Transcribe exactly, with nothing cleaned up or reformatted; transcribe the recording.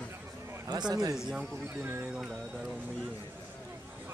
Kanyerezi yankubidde ne leero ng'ayagala omuyimbi.